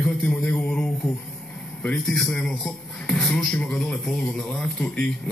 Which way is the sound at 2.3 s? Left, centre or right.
Centre.